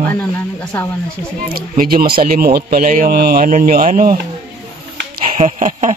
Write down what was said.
Ano na, nag-asawa na siya sa iyo. Medyo masalimuot pala yung ano nyo, ano.